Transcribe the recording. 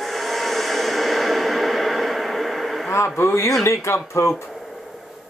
Ah, boo, you nincompoop.